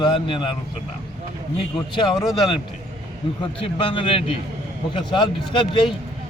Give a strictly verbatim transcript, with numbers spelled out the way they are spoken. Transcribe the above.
అని నేను అడుగుతున్నా. నీకు వచ్చే అవరోధాలు ఏంటి? నీకు వచ్చే ఇబ్బందులు ఏంటి? ఒకసారి డిస్కస్ చేయి.